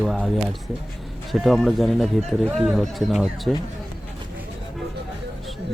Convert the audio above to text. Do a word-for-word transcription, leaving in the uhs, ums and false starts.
আগে আসছে, সেটাও আমরা জানি না ভেতরে কি হচ্ছে না হচ্ছে।